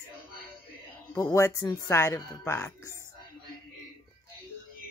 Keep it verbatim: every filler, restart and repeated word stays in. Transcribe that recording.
But what's inside of the box?